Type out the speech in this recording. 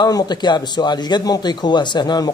منطيك إياها بالسؤال، ايش قد منطيك هو هسه هنا؟